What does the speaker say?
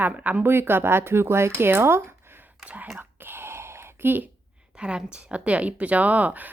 안 보일까봐 들고 할게요. 자, 이렇게 귀 다람쥐 어때요? 이쁘죠?